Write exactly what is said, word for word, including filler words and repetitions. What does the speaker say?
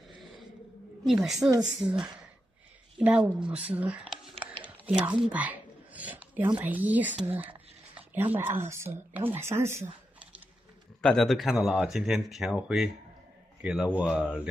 一百四十，一百五十，两百，两百一十，两百二十，两百三十。大家都看到了啊，今天田耀辉给了我。